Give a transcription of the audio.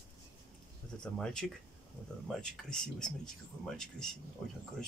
Вот это мальчик. Вот он, мальчик красивый. Смотрите, какой мальчик красивый. Ой, он, короче.